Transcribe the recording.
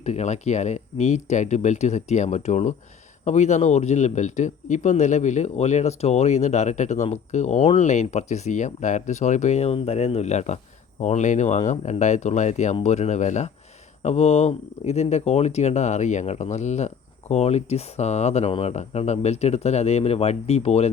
ഇളക്കിയാലേ നീറ്റായിട്ട് belt set ചെയ്യാൻ പറ്റുള്ളൂ. അപ്പോൾ ഇതാണ് ഒറിജിനൽ ബെൽറ്റ്. ഇപ്പോൾ നിലവിൽ ഒലയുടെ സ്റ്റോറിൽ നിന്ന് ഡയറക്റ്റായിട്ട് നമുക്ക് ഓൺലൈൻ പർച്ചേസ് ചെയ്യാം. ഡയറക്റ്റ് സ്റ്റോറിൽ പോയി കഴിഞ്ഞാൽ ഒന്നും തരുന്നില്ല കേട്ടോ. ഓൺലൈനിൽ വാങ്ങാം. 2950 രൂപ വില. അപ്പോൾ ഇതിന്റെ ക്വാളിറ്റി കണ്ടാൽ അറിയാം കേട്ടോ, നല്ല ക്വാളിറ്റി സാധനമാണ് കേട്ടോ. കണ്ടോ, ബെൽറ്റ് എടുത്താൽ അതേമാതിരി വടി പോലെ.